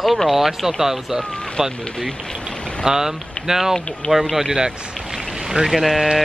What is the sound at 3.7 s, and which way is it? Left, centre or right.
Speech, centre.